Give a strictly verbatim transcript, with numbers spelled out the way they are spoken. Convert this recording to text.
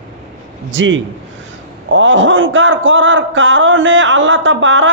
জি, অহংকার করার কারণে আল্লাহ তাবারাক।